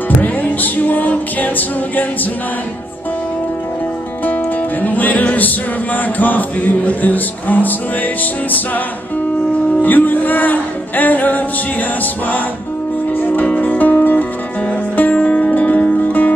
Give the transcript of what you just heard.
Praying she won't cancel again tonight. And the waiter served my coffee with his consolation sigh. UMINFGSY.